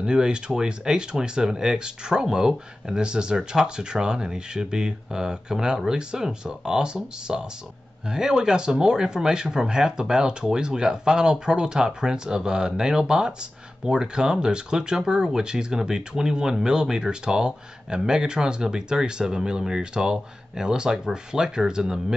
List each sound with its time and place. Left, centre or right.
0.0 s speech: centre